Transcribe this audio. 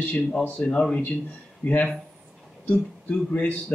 Also in our region, we have two graves.